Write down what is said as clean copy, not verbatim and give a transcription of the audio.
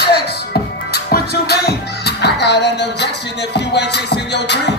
Objection. What you mean? I got an objection if you ain't chasing your dream.